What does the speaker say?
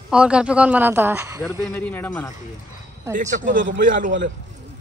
और घर पे कौन बनाता है? घर पे मेरी मैडम बनाती है। एक चक्कू दे दो मुझे आलू वाले।